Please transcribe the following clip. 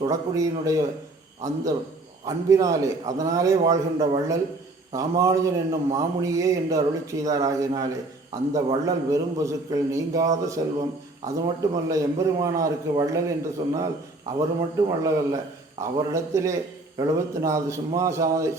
சுடக்குடியினுடைய அந்த அன்பினாலே அதனாலே வாழ்கின்ற வள்ளல் ராமானுஜன் என்னும் மாமுனியே என்று அருளி செய்தார். ஆகினாலே அந்த வள்ளல் வெறும் பசுக்கள் நீங்காத செல்வம். அது மட்டுமல்ல, எம்பெருமானாருக்கு வள்ளல் என்று சொன்னால் அவர் மட்டும் வள்ளல் அல்ல, அவரிடத்திலே 74 சிம்மாசன.